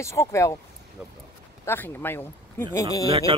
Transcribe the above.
Schrok wel. Dat wel. Daar ging het mij om. Ja, nou, lekker.